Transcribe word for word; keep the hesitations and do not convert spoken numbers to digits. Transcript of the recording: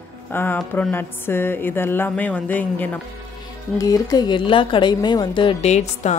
அப்புறம் நட்ஸு இதெல்லாமே வந்து இங்கே நம் இங்கே இருக்க எல்லா கடையுமே வந்து டேட்ஸ் தான்.